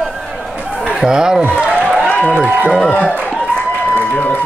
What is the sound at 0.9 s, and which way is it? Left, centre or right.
Speech, centre.